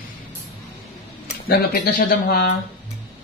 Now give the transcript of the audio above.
Dam, lapit na siya, dam, ha?